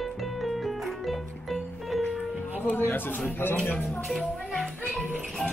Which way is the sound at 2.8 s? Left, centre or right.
Left.